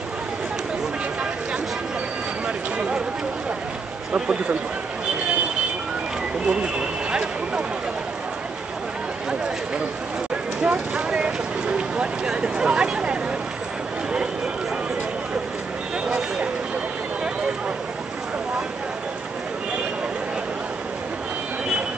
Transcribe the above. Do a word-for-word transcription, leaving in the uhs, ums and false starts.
కొంచెం.